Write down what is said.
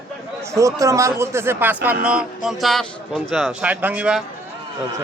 70 মাল বলতেছে 55, 50। 50। 60 ভাঙিবা। আচ্ছা।